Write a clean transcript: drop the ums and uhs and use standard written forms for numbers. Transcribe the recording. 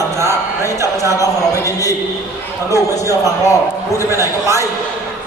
ช้าและยังจับประชากรของเราไปกินอีก ถ้าลูกไม่เชื่อฟังพ่อลูกจะไปไหนก็ไป